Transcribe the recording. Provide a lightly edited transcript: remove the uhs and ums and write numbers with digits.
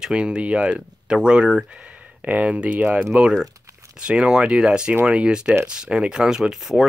Between the rotor and the motor. So you don't want to do that. So you want to use this. And it comes with 4